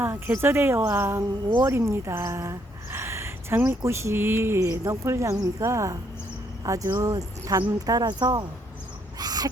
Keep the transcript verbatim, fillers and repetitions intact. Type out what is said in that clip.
계절의 여왕 오월입니다. 장미꽃이 넝쿨 장미가 아주 담 따라서.